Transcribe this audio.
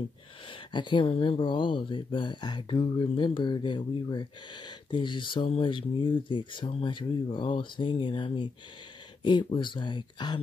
I can't remember all of it, but I do remember that there's just so much music, so much we were all singing. I mean, it was like,